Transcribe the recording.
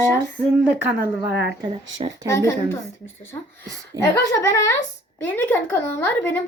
Ayaz'ın da kanalı var arkadaşlar. Kendi Ben kendimi kanalı. tanıtayım istiyorsan. Evet. Arkadaşlar, ben Ayaz. Benim de kendi kanalım var. Benim